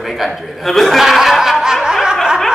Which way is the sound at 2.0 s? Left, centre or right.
Centre.